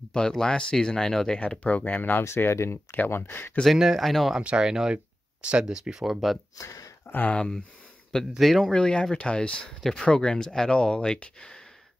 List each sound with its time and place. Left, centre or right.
0.1 s speech: centre
1.4 s speech: left
2.2 s speech: left
3.2 s speech: left
3.7 s speech: centre
4.4 s speech: centre
6.0 s speech: centre
7.1 s speech: left
7.3 s speech: centre
8.4 s speech: centre
8.7 s speech: centre
9.8 s speech: centre
10.0 s speech: centre